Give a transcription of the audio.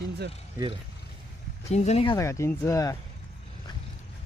चिंच. गेलं. चिंच नाही खाता का चिंच?